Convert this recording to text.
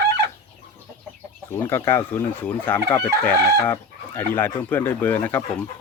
0990103988 นะครับ ID ไลน์เพื่อนๆด้วยเบอร์นะครับผม